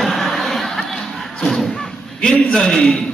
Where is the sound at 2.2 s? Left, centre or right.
Left.